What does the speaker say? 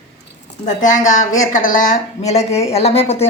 இந்த தேங்காய், வேர்க்கடலை, மிளகு எல்லாமே பற்றி.